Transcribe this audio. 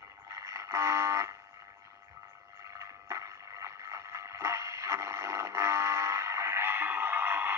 (no speech)